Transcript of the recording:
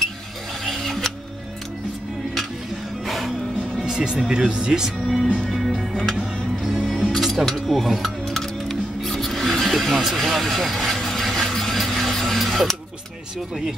Естественно, берет здесь. Ставлю угол 15 градусов. Это выпускные седла, я их